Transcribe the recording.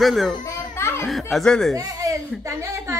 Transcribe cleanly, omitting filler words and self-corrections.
Hacele. Hacele. También está.